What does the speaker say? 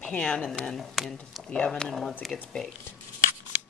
Pan and then into the oven, and once it gets baked.